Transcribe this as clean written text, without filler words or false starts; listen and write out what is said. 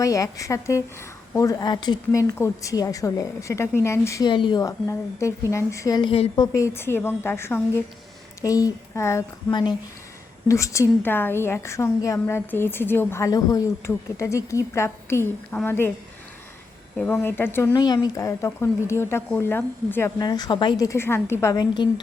একসাথে ওর ট্রিটমেন্ট করছি আসলে, সেটা ফিনান্সিয়ালিও, আপনাদের ফিনান্সিয়াল হেল্পও পেয়েছি এবং তার সঙ্গে এই মানে দুশ্চিন্তা, এই একসঙ্গে আমরা চেয়েছি যে ও ভালো হয়ে উঠুক, এটা যে কী প্রাপ্তি আমাদের। এবং এটার জন্যই আমি তখন ভিডিওটা করলাম যে আপনারা সবাই দেখে শান্তি পাবেন। কিন্তু।